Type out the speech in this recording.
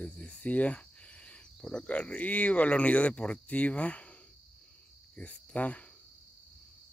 Les decía, por acá arriba la unidad deportiva que está.